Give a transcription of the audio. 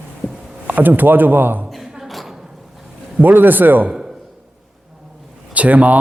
아, 좀 도와줘봐. 뭘로 됐어요? 제 마음.